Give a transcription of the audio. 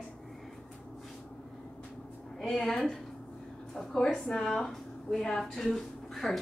And of course now we have to curtain.